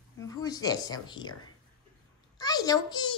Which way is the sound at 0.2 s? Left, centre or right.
Centre.